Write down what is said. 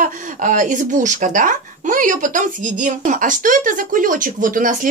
Избушка, да? Мы ее потом съедим. А что это за кулечек вот у нас лежит?